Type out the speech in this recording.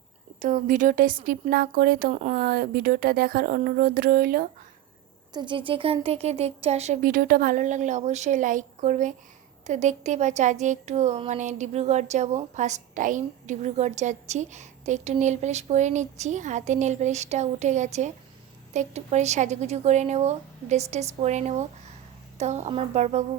তো ভিডিওটা স্কিপ না করে তো ভিডিওটা দেখার অনুরোধ রইল। তো যে যেখান থেকে দেখছো আসে ভিডিওটা ভালো লাগলে অবশ্যই লাইক করবে। তো দেখতেই পাচ্ছ আজকে একটু মানে ডিব্রুগড় যাব, ফার্স্ট টাইম ডিব্রুগড় যাচ্ছি। তো একটু নেল পালিশ পরে নিচ্ছি, হাতে নেল পালিশটা উঠে গেছে। তো একটু পরে সাজুগুজু করে নেব, ড্রেস ট্রেস পরে নেব। তো আমার বড়বাবু।